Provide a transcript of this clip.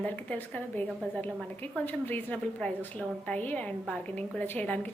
అందరికీ తెలుసు కదా, బేగం బజార్లో మనకి కొంచెం రీజనబుల్ ప్రైజెస్లో ఉంటాయి అండ్ బార్గెనింగ్ కూడా చేయడానికి.